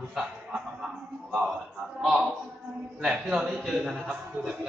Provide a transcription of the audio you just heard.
ศาสตร์ไฟฟ้ากำลังของเรานะครับ ก็ แลบที่เราได้เจอกันนะครับ คือแลบ